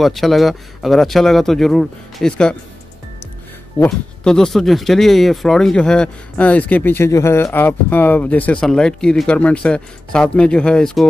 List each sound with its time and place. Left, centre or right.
0.0 s speech: centre
3.8 s speech: centre